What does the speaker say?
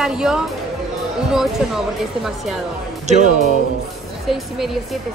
Yo un 8 no, porque es demasiado. Yo Pero un 6,5, 7.